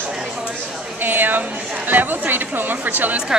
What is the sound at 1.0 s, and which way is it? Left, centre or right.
Speech, right.